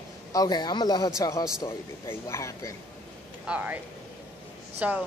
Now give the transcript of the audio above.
Okay, I'm gonna let her tell her story today. What happened? All right. So.